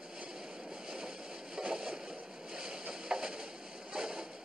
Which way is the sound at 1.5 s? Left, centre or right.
Right.